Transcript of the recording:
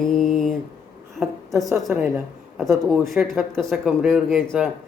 आणि हात तसाच राहिला. आता तो ओशट हात कसा कमरेवर घ्यायचा?